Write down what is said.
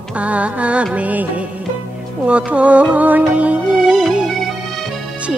雨ごとに。